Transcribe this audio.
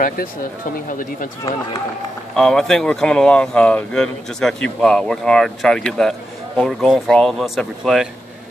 Practice. Tell me how the defensive line is looking. I think we're coming along good. Just got to keep working hard, try to get that motor going for all of us every play.